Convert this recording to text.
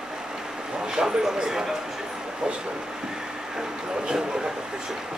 שם.